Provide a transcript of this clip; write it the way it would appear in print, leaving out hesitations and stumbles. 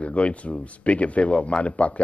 Going to speak in favor of Manny Pacquiao.